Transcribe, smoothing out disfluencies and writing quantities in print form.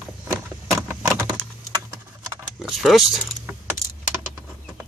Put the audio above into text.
That's first.